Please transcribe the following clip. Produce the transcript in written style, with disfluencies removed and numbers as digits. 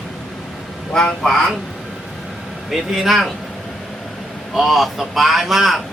วางขวาง มีที่นั่ง อ๋อสบายมาก